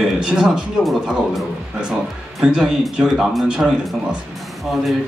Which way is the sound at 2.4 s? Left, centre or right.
Centre.